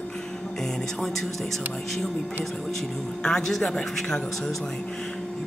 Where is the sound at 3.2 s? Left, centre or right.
Centre.